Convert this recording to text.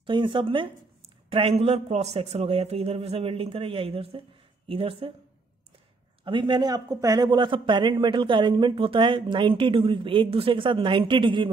तो इन सब में triangular cross section होगा, या तो इधर से वेल्डिंग करें या इधर से, इधर से। अभी मैंने आपको पहले बोला था पेरेंट मेटल का अरेंजमेंट होता है 90 डिग्री, एक दूसरे के साथ 90 डिग्री में।